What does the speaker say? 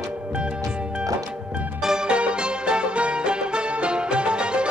(no speech)